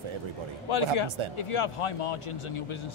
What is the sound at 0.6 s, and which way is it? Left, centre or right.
A man's voice, left.